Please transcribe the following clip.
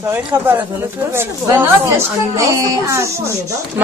צריך אבל. בנות, יש כאן.